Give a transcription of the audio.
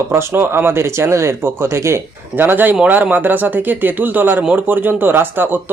প্রশ্ন আমাদের চ্যানেলের পক্ষ থেকে। জানা যায়, মড়ার মাদ্রাসা থেকে তেঁতুলতলার মোড় পর্যন্ত রাস্তা।